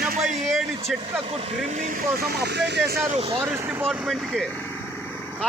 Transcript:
87 చెట్లకు ట్రిమ్మింగ్ కోసం అప్లై చేశారు ఫారెస్ట్ డిపార్ట్మెంట్కి.